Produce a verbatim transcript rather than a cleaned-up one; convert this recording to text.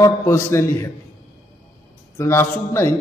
Not personally happy. Chwng asuknai.